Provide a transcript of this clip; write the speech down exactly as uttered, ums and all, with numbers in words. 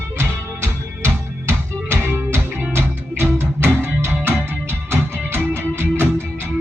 (no speech)